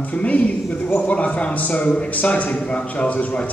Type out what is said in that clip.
For me, what I found so exciting about Charles's writing.